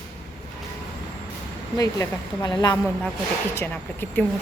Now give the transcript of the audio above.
बघितलं का? तुम्हाला लांबून दाखवते किचन आपलं किती मोठं.